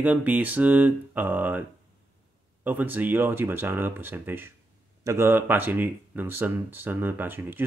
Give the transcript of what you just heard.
跟 B 是1/2咯，基本上那个 percentage，那个巴仙率能升的巴仙率，就。